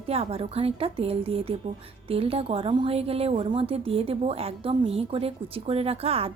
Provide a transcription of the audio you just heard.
আবারও খানিকটা তেল দিয়ে দেব। তেলটা গরম হয়ে গেলে ওর মধ্যে দিয়ে দেব একদম মিহি করে কুচি করে রাখা।